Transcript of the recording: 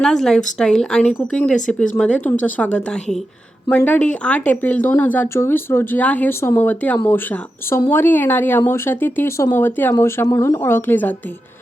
Lifestyle आणि cooking रेसिपीजमध्ये तुमचं स्वागत आहे. मंडळी, 8 एप्रिल 2024 रोजी आहे सोमवती अमावस्या. सोमवारी येणारी अमावस्या तिथी सोमवती अमावस्या म्हणून ओळखली जाते.